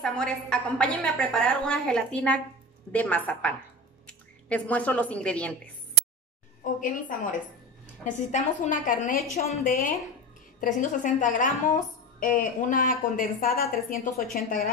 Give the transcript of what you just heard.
Amores, acompáñenme a preparar una gelatina de mazapán. Les muestro los ingredientes. Ok, mis amores, necesitamos una Carnation de 360 gramos, una condensada 380 gramos.